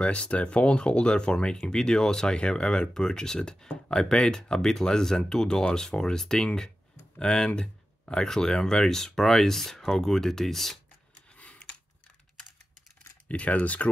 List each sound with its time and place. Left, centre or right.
0.0 s speech: centre
11.2 s computer keyboard: left
13.3 s speech: left